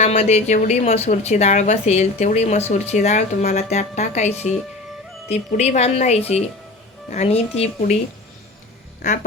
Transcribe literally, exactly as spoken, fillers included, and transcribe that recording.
यामध्ये जेवढी मसूरची डाळ बसेल तेवढी मसूरची डाळ तुम्हाला त्यात टाकायची, ती पुडी बांधायची आणि ती पुडी आपण.